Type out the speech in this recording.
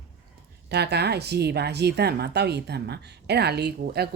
ဒါကရေပါရေသန့်မှာသောက်ရေသန့်မှာအဲ့ဒါလေးကို။